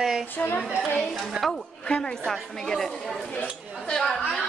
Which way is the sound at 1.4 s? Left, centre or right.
Centre.